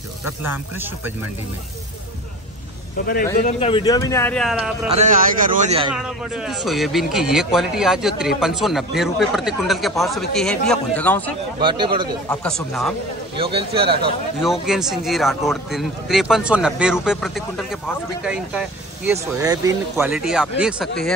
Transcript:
रतलाम कृषि उपज मंडी में। तो फिर एक दो दिन का वीडियो भी नहीं आ रही यार आप। अरे आएगा, रोज आएगा। तो सोयाबीन की ये क्वालिटी आज 5390 रुपए प्रति क्विंटल के भाव से बिकी है। भैया कौन सा गाँव से? बाटे बड़े। आपका शुभ नाम? योगेंद्र सिंह राठौर। योगेंद्र सिंह जी राठौड़। 5390 रुपए प्रति क्विंटल के भाव से बिका इनका ये सोयाबीन क्वालिटी आप देख सकते हैं।